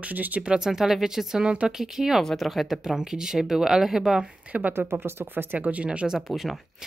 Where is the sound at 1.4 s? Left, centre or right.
Right.